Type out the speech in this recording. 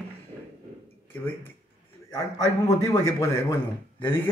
Algún motivo hay que poner. Bueno, le dije.